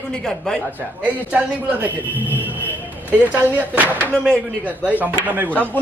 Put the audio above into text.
Mahogany কাঠ ভাই। আচ্ছা। এই যে চালনিগুলো দেখেন, এই যে চালনি আপনি সম্পূর্ণ মেহগনি কাঠ ভাই। সম্পূর্ণ মেহগনি। সম্পূর্ণ।